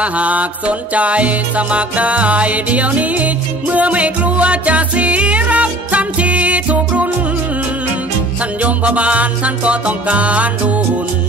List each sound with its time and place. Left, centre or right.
0.0 s music: right
8.5 s music: right